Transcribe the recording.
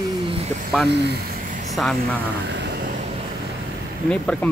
Depan sana. Ini perkembangan.